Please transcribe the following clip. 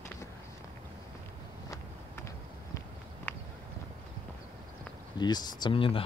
Лис ꯆꯝꯅꯤꯅ.